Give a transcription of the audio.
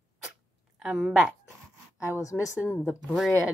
I'm back. I was missing the bread.